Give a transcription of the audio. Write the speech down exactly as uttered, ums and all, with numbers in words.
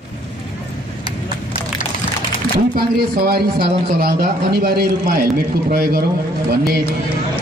दुई पाङ्ग्रे सवारी साधन चलाउँदा अनिवार्य रूपमा हेलमेटको प्रयोग गरौँ भन्ने।